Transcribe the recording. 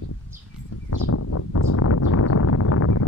(no speech)